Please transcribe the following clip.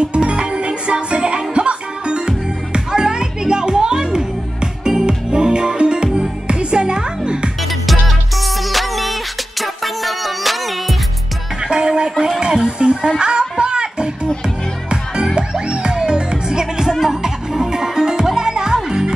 Come on. Alright, we got one. Isa lang. Apat. Sige, bilisan mo. Wala na.